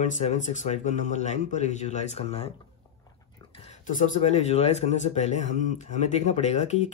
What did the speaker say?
765 को number line पर visualise करना है। तो सबसे पहले विजुअलाइज करने से पहले हमें देखना पड़ेगा कि ये।